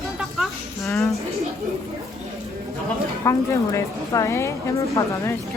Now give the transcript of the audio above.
황제물회 소자에 해물파전을 시켰.